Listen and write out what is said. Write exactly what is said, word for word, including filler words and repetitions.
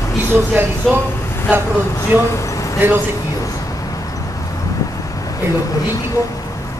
Y socializó la producción de los ejidos. En lo político,